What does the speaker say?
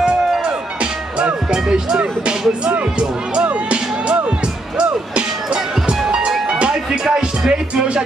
Vai ficar meio estreito pra você, John. Vai ficar estreito, eu já